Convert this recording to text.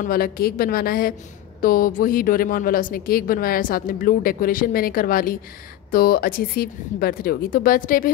वाला केक बनवाना है, तो वही डोरेमोन वाला उसने केक बनवाया, साथ में ब्लू डेकोरेशन मैंने करवा ली, तो अच्छी सी बर्थडे होगी। तो बर्थडे पे।